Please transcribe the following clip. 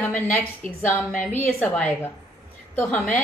हमें next exam में भी ये सब आएगा, तो हमें।